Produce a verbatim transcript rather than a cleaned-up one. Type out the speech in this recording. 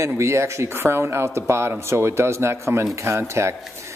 We actually crown out the bottom so it does not come in contact.